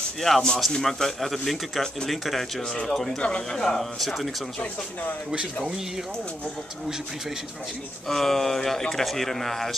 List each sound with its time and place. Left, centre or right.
0.2 s speech: centre
2.7 s speech: centre
3.5 s speech: centre
8.1 s speech: centre